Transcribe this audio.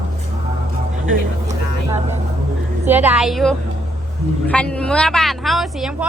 เสียดายอยู่ คันเมื่อบ้านเฮาสิยังพอ